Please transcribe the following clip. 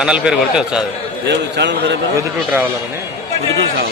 Channel పేరు కొడితే వచ్చాది. Channel పేరు ప్రొద్దుటూరు ట్రావెలర్ అని. ప్రొద్దుటూరు.